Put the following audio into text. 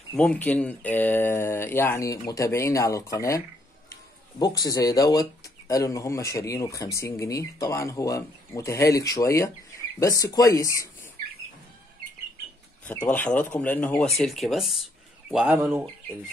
ممكن يعني متابعيني على القناة، box زي دوت قالوا ان هم شاريينه ب50 جنيه. طبعا هو متهالك شوية بس كويس، خدت بال حضراتكم، لأن هو سلك بس وعملوا.